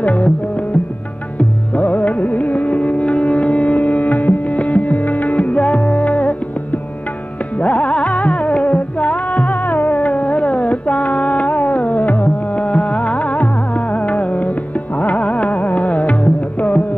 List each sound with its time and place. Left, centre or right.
0.0 s music: left
1.7 s music: left